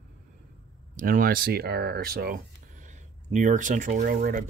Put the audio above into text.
NYCRR, so New York Central Railroad, I